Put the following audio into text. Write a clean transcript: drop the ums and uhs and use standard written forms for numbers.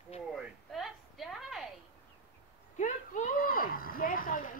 Boy. First day. Good boy. Yes, I